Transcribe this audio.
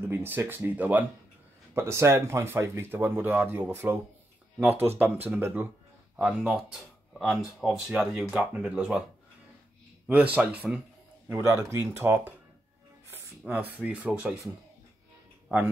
Have been 6 litre one, but the 7.5 litre one would have had the overflow, not those bumps in the middle, and obviously had a U gap in the middle as well. With a siphon, it would have had a green top, free flow siphon, and